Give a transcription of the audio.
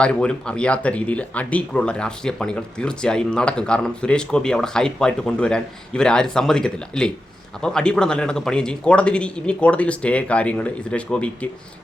പോലും അറിയാത്ത രീതിയിൽ അടിക്കൂടുള്ള രാഷ്ട്രീയ പണികൾ തീർച്ചയായും നടക്കും. കാരണം സുരേഷ് ഗോപി അവിടെ ഹൈപ്പായിട്ട് കൊണ്ടുവരാൻ ഇവരാരും സമ്മതിക്കത്തില്ല, ഇല്ലേ? അപ്പോൾ അടികൂടെ നല്ല കണക്ക് പണിയും ചെയ്യും. കോടതി വിധി ഇനി കോടതിയിൽ സ്റ്റേ കാര്യങ്ങൾ സുരേഷ് ഗോപിക്ക്.